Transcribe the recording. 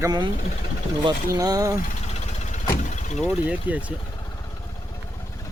இப்போ பார்த்தீங்கன்னா லோடு ஏற்றியாச்சு.